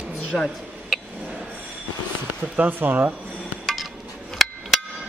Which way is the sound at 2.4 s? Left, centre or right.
Right.